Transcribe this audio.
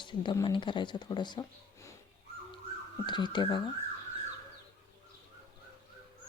दमाने करायचं थोडंसं. तर इथे बघा.